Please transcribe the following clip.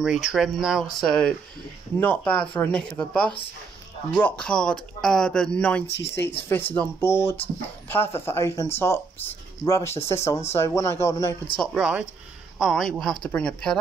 Retrimmed now, so not bad for a nick of a bus. Rockhard Urban 90 seats fitted on board, perfect for open tops, rubbish to sit on, so when I go on an open top ride, I will have to bring a pillow.